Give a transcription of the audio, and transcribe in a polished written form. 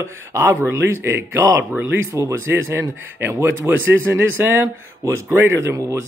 I released it. God released what was his hand, and what was his in his hand was greater than what was